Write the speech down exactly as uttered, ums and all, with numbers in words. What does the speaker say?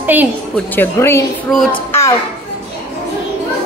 In, put your green fruit out.